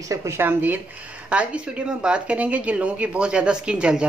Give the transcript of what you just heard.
से खुशामदीद। आज की इस वीडियो में बात करेंगे जिन लोगों की बहुत ज़्यादा स्किन जल जाती।